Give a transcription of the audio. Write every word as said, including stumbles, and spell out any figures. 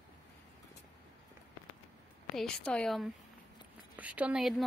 Tutaj stoją puszczone jedno.